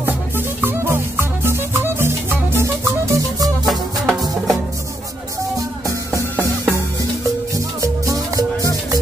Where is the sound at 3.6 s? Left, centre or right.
Centre.